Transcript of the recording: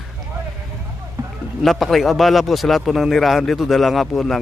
Napakalaking abala po sa lahat po ng nirahan dito, dala nga po ng